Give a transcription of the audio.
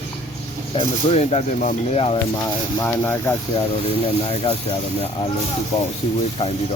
မစိုးရိမ်တပ်တွေမှာ မနေ့ကပဲ မဟာနာယကဆရာတော်တွေနဲ့ နာယကဆရာတော်များအားလုံး စုပေါင်းအစည်းအဝေးထိုင်ပြီးတော့။